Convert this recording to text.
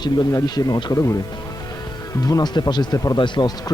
Tygodni na liście, jedno oczko do góry. 12. Parzyste Paradise Lost.